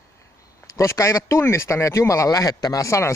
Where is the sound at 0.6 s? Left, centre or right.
Left.